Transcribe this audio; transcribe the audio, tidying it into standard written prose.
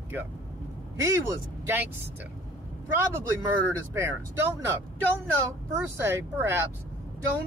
He was gangster. Probably murdered his parents. Don't know. Don't know, per se, perhaps. Don't.